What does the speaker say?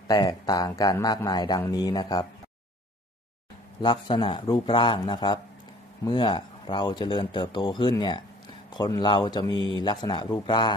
แตกต่างกันมากมายดังนี้นะครับ ลักษณะรูปร่างนะครับ เมื่อเราเจริญเติบโตขึ้นเนี่ย คนเราจะมีลักษณะรูปร่าง